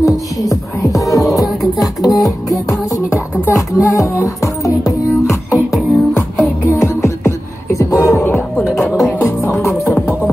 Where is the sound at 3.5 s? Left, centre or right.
Left.